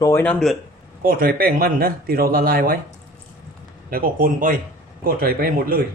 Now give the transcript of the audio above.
รอให้น้ำเดือด ก็ใส่แป้งมันนะที่เราละลายไว้ แล้วก็คนไป ก็ใส่ไปให้หมดเลย